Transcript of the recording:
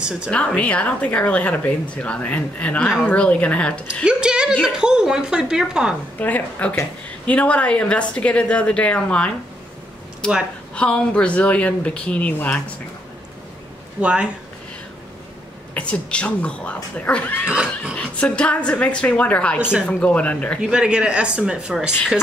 Not me. I don't think I really had a bathing suit on, and I'm really going to have to. You did in the pool when we played beer pong. But okay. You know what I investigated the other day online? What? Home Brazilian bikini waxing. Why? It's a jungle out there. Sometimes it makes me wonder how I keep from going under. You better get an estimate first, because.